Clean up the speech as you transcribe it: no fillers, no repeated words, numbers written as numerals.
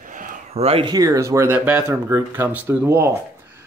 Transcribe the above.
Right here is where that bathroom group comes through the wall.